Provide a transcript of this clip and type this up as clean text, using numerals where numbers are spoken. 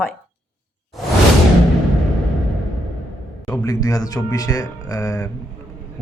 হয়। /2024-এ।